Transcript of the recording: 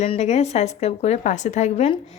চ্যানেলটাকে সাবস্ক্রাইব করে পাশে থাকবেন।